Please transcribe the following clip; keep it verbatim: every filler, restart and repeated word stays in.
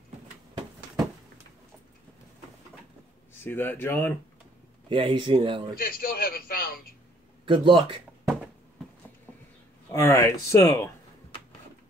See that, John? Yeah, he's seen that one. Which I still haven't found. Good luck. All right, so.